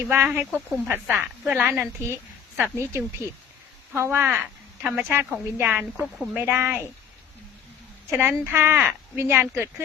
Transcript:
ว่าให้ควบคุมผัสสะเพื่อละนันทิศัพท์นี้จึงผิด เพราะว่าธรรมชาติของวิญญาณควบคุมไม่ได้ ฉะนั้นถ้าวิญญาณเกิดขึ้น